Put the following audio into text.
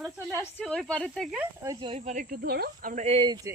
আমরা চলে আসছি ওই পারে থেকে, ওই যে ওই পারে একটু ধরো, আমরা এই যে।